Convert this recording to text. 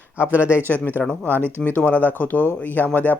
आपल्याला द्यायचे आहेत मित्रांनो. आणि मी तुम्हाला दाखवतो ह्यामध्ये.